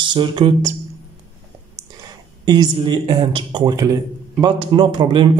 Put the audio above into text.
Circuit easily and quickly. But no problem.